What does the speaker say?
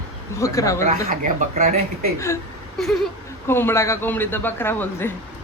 बकरा बोलते. हा गया बकरा नाही काही. कोंबडा का कोंबडी तर बकरा बोलते.